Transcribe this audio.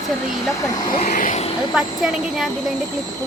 റീലൊക്കെ എടുത്തു. അത് പറ്റുകയാണെങ്കിൽ ഞാൻ അതിലതിന്റെ ക്ലിപ്പ്.